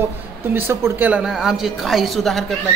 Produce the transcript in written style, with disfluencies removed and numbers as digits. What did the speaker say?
तुम्ही सपोर्ट केला ना, आमची काही सुद्धा हरकत नाही.